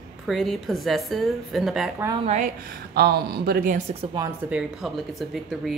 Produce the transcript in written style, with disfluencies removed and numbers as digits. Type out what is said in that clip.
Pretty possessive in the background, right? But again, Six of Wands is a very public, it's a victory.